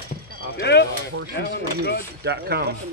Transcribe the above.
Yep. Horseshoesforyou.com.